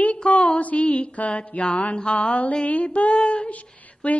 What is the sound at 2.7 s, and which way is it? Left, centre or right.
Female singing, left.